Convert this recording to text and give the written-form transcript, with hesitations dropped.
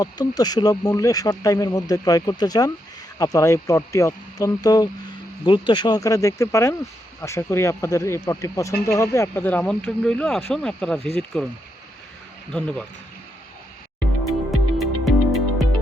অত্যন্ত সুলভ মূল্যে শর্ট টাইমের মধ্যে ক্রয় করতে চান, আপনারা এই প্লটটি অত্যন্ত গুরুত্ব সহকারে দেখতে পারেন। আশা করি আপনাদের এই প্লটটি পছন্দ হবে। আপনাদের আমন্ত্রণ রইল, আসুন আপনারা ভিজিট করুন। ধন্যবাদ।